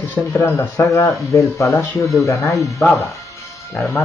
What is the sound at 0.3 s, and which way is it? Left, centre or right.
Speech, left.